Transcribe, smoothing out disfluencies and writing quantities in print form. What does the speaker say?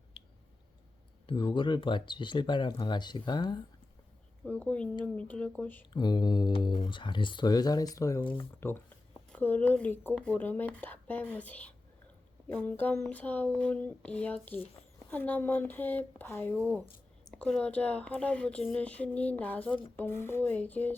누구를 보았지? 실바람 아가씨가? 울고 있는 민들레꽃이. 오, 잘했어요, 잘했어요. 또. 글을 읽고 물음에 답해보세요. 영감 사온 이야기 하나만 해 봐요. 그러자 할아버지는 신이 나서 농부에게.